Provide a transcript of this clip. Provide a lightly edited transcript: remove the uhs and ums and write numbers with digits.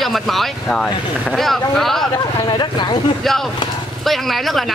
Giờ mệt mỏi. Rồi. Thấy không? Đó. Thằng này rất nặng. Vô. Tuy thằng này rất là nặng.